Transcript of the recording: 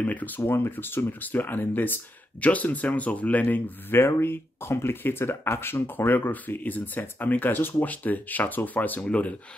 Matrix 1, Matrix 2, Matrix 3, and in this, just in terms of learning very complicated action choreography is intense. I mean, guys, just watch the Chateau fights in Reloaded.